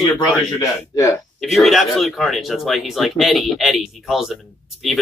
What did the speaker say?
Your brothers are dead. Yeah. If you read Absolute Carnage, that's why he's like, Eddie, Eddie. He calls him, and even